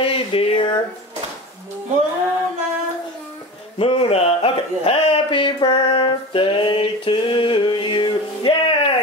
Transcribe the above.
Dear Muna. Muna. Okay. Happy birthday to you. Yeah.